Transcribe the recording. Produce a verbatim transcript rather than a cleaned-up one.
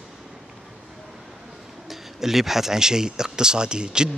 اللي يبحث عن شيء اقتصادي جدا.